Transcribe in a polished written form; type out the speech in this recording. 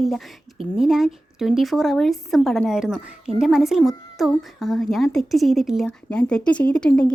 പിന്നെ ഞാൻ 24 അവേഴ്സും പഠനമായിരുന്നു. എന്റെ മനസ്സിൽ മൊത്തവും ഞാൻ തെറ്റ് ചെയ്തിട്ടില്ല, ഞാൻ തെറ്റ് ചെയ്തിട്ടുണ്ടെങ്കിൽ.